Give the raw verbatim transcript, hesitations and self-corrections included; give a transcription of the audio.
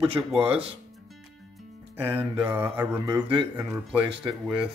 Which it was. And uh, I removed it and replaced it with